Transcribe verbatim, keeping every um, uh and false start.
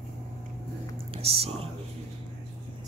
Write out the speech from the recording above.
Let's see.